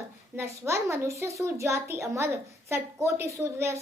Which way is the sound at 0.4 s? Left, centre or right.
Right.